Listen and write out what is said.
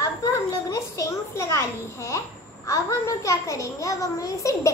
अब हम लोग ने स्ट्रिंग्स लगा ली है। अब हम लोग क्या करेंगे, अब हम लोग इसे।